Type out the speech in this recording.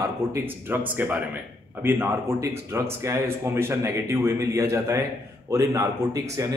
Narcotics drugs के बारे में। अब ये नारकोटिक्स ड्रग्स क्या है, इसको हमेशा नेगेटिव वे में लिया जाता है और ये नारकोटिक्स यानी